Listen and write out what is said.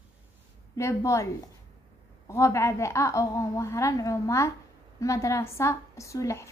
Le bol، robe عباءة، Oran وهران، عمر، المدرسة، السلحفاة.